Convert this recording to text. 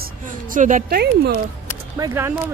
So that time my grandma.